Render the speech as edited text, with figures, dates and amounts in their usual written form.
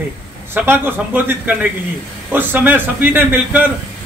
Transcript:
सभा को संबोधित करने के लिए। उस समय सभी ने मिलकर।